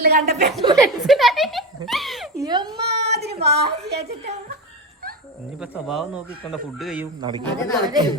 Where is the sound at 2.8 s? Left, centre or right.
Right.